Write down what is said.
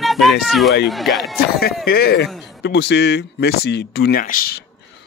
Make dem see what you got. People say Mercy do nyash.